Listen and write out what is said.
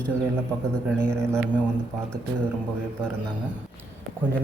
எல்லாம் பக்கத்து இளைஞர் எல்லாருமே வந்து பார்த்துட்டு ரொம்ப வியப்பாக இருந்தாங்க. கொஞ்ச.